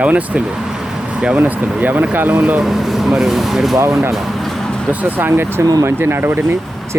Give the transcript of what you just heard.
యవనస్తులు యవన కాలంలో మరి మీరు బాగుండాలి. దుష్ట సాంగత్యము మంచి నడవడిని.